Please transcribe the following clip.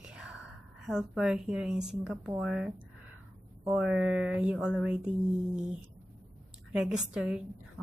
Helper here in Singapore, or you already registered.